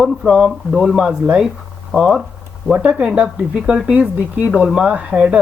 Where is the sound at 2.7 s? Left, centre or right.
Centre.